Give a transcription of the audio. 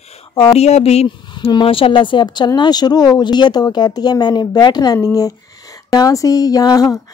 और यह भी माशाल्लाह से अब चलना शुरू हो गई है, तो वो कहती है मैंने बैठना नहीं है यहाँ से यहाँ।